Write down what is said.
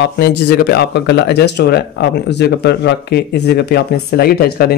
आपने जिस जगह पे आपका गला एडजस्ट हो रहा है आपने उस जगह पर रख के इस जगह पे आपने सिलाई अटैच कर देनी।